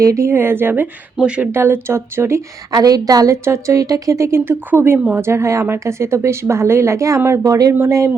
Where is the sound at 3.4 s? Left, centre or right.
Right.